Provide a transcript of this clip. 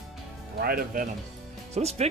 Bride of Venom. So this